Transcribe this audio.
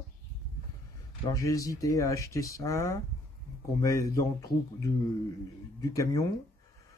Alors j'ai hésité à acheter ça, qu'on met dans le trou du camion.